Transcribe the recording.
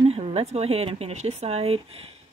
Let's go ahead and finish this side.